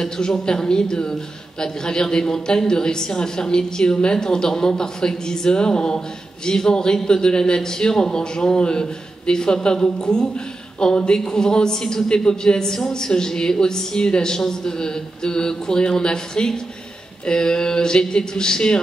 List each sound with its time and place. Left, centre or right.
0.0 s a man's voice: centre